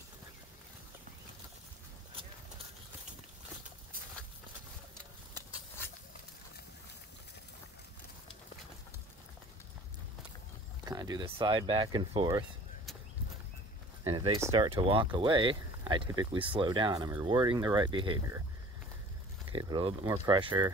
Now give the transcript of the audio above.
Kind of do the side back and forth. And if they start to walk away, I typically slow down. I'm rewarding the right behavior. Okay, put a little bit more pressure.